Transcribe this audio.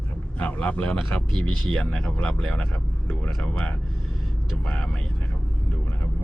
อ้าวรับแล้วนะครับ พี่วิเชียนนะครับ รับแล้วนะครับ ดูนะครับว่า จะมาไหมนะครับ ดูนะครับ